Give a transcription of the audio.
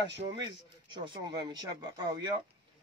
شوميز شو 120 mille، شابه قهويه.